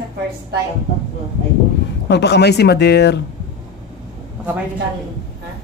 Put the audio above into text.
First time. Magpakamay si Mader. Pakamay ni siya. Ha?